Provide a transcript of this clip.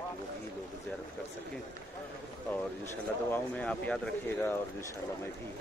वो भी लोग ज़ियारत कर सकें। और इंशाअल्लाह दुआओं में आप याद रखिएगा और इंशाअल्लाह मैं भी।